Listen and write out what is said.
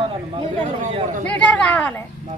Metre కావాలి.